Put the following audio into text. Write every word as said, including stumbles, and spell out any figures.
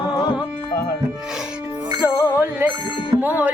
চলে।